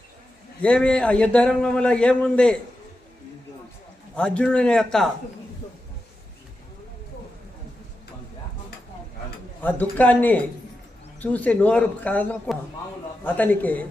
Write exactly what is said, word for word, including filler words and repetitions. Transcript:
ఏమి ఆ యుద్ధరంగంలో ఏముంది? అర్జునుని యొక్క ఆ దుఃఖాన్ని చూసి నోరు కదలకు అతనికి.